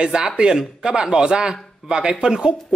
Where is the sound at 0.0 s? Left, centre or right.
Right.